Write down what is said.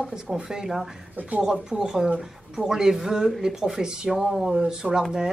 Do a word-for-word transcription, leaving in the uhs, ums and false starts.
Qu'est-ce qu'on fait là pour, pour, pour les vœux, les professions solennelles?